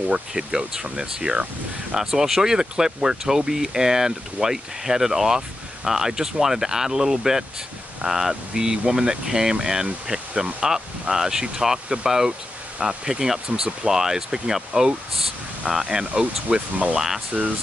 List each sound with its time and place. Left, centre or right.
0.3 s speech: centre